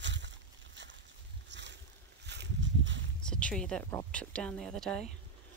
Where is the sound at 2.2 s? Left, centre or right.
Right.